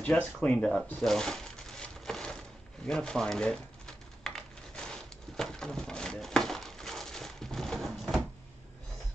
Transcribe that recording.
Just cleaned up, so I'm gonna find it. I'm gonna find it.